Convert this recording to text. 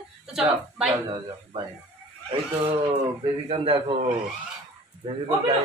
তো চলো, বাই। যাও যাও যাও, বাই। এই তো বেবিকর্ন দেখো, বেবিকর্ন।